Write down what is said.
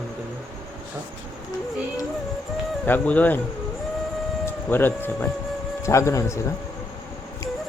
જાગવું જોઈએ ને, વરત છે ભાઈ, જાગરણ છે કા.